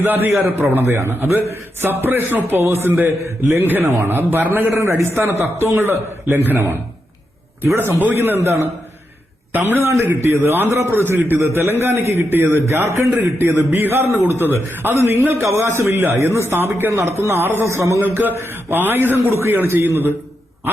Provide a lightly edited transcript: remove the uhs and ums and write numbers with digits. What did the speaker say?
അമിതാധികാര പ്രവണതയാണ്. അത് separation of പവേഴ്സിന്റെ ലംഘനമാണ്. അത് ഭരണഘടനയുടെ അടിസ്ഥാന തത്വങ്ങളുടെ ലംഘനമാണ്. ഇവിടെ സംഭവിക്കുന്നത് എന്താണ്? തമിഴ്നാട് കിട്ടിയത്, ആന്ധ്രാപ്രദേശിന് കിട്ടിയത്, തെലങ്കാനയ്ക്ക് കിട്ടിയത്, ജാർഖണ്ഡിന് കിട്ടിയത്, ബീഹാറിന് കൊടുത്തത്, അത് നിങ്ങൾക്ക് അവകാശമില്ല എന്ന് സ്ഥാപിക്കാൻ നടത്തുന്ന RSS ശ്രമങ്ങൾക്ക് ആയുധം കൊടുക്കുകയാണ് ചെയ്യുന്നത്.